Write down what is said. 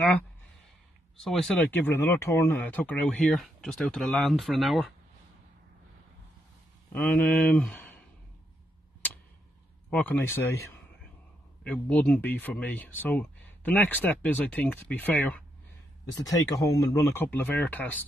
That. So I said I'd give her another turn, and I took her out here, just out to the land for an hour. And what can I say? It wouldn't be for me. So the next step is, I think, to be fair, is to take her home and run a couple of air tests.